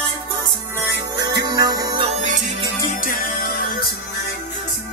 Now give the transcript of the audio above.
Tonight, you know I'm gonna be taking you down tonight.